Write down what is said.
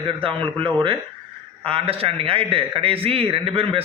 அடுத்து அவங்களுக்குள்ள ஒரு அண்டர்ஸ்டாண்டிங் ஆகிட்டு கடைசி ரெண்டு பேரும் பேச.